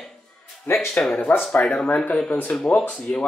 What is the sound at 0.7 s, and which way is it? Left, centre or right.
Speech, left.